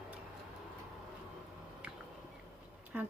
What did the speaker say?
Hang.